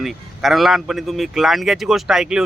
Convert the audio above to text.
कारण लहानपणी तुम्ही एक लांडग्याची गोष्ट ऐकली.